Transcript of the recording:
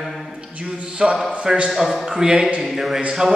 You thought first of creating the race. How